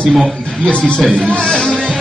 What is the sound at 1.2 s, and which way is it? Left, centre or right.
Speech, left.